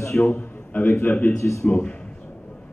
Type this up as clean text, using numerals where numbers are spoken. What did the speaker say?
Avec la pléthysmo.